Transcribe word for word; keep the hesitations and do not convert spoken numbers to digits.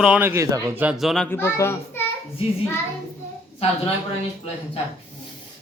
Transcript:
অনেকেই থাকো। জোনাকি পোকা। জি জি স্যার, জোনাকি পোকা নিয়ে বলেছেন স্যার।